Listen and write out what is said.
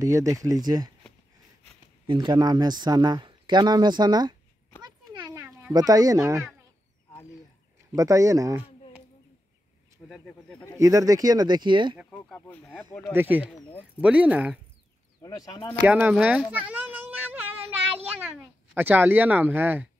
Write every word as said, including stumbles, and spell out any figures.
ये देख लीजिए, इनका नाम है सना। क्या नाम है सना? बताइए ना, बताइए ना। इधर देखिए ना, देखिए देखिए, बोलिए ना, क्या नाम है? अच्छा, आलिया नाम है।